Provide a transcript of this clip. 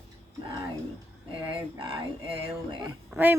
ได้เอวสายเอวไง ไม่